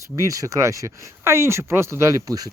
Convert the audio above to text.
більше, краще. А інші просто далі пишуть.